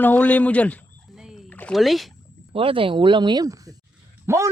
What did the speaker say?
Nahuli mo dyan? Wali? Wala tayong ulam ngayon. Mao.